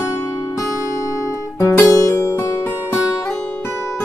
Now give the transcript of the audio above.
(no speech)